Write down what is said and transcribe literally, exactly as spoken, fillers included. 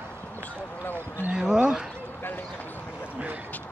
There you are.